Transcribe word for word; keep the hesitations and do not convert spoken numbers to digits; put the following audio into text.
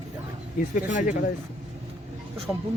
Inspection আছে কারা এসেছে? তো সম্পূর্ণ।